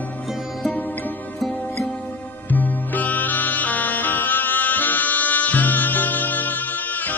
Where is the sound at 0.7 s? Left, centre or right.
Left.